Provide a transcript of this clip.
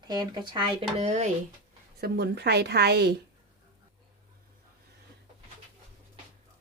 แทนกระชายไปเลย สมุนไพรไทย